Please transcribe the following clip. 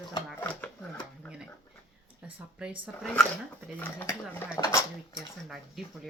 കേട്ടോ. ഇതുണ്ടോ, ഇങ്ങനെ സെപ്പറേറ്റ് സെപ്പറേറ്റ് ആണ്. പിന്നെ ചേച്ചി തന്നായിട്ട് ഇച്ചിരി വ്യത്യാസമുണ്ട്. അടിപൊളി.